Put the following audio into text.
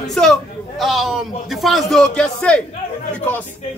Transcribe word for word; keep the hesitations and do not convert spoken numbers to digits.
So um, the fans though get say because.